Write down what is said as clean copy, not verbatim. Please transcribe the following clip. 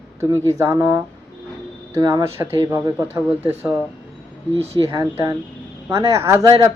তুমি কি জানো তুমি আমার সাথে এইভাবে কথা বলতেছ, ইসি হ্যান ত্যান, মানে আজাইরা।